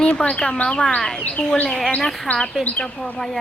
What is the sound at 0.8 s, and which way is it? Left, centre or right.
Speech, centre.